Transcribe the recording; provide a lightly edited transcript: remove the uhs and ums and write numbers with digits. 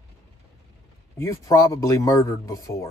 You've probably murdered before.